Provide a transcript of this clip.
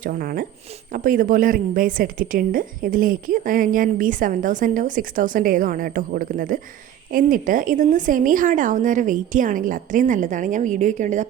സ്റ്റോണാണ്. അപ്പോൾ ഇതുപോലെ ring base എടുത്തിട്ടുണ്ട്. ഇതിലേക്ക് ഞാൻ B7000 6000 ഏതോ ആണ് കേട്ടോ കൊടുക്കുന്നത്. എന്നിട്ട് ഇതൊന്ന് സെമി ഹാർഡ് ആവുന്നവരെ വെയിറ്റ് ചെയ്യുകയാണെങ്കിൽ അത്രയും നല്ലതാണ്. ഞാൻ വീഡിയോയ്ക്ക് വേണ്ടി.